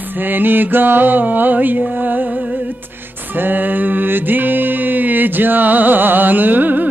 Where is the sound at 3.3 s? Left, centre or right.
Right.